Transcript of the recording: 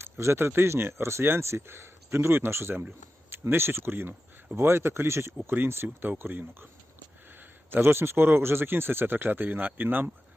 Вже 3 тижні росіянці плюндрують нашу землю, нищать Україну, вбивають та калічать українців та українок. Та зовсім скоро вже закінчиться ця триклята війна, і нам